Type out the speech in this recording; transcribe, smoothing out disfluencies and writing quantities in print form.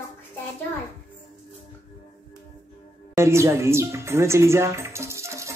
जागी, न्यूए चली जा।